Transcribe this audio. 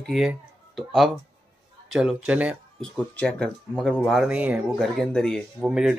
है। तो अब चलो चलें उसको चेक कर, मगर वो बाहर नहीं है, वो घर के अंदर ही है। वो मेरे।